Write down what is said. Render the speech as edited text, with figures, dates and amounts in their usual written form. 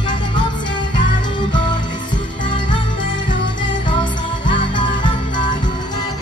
Ca ti mozzica lu cori, e sutta n'albero de rosa la taranta cu la.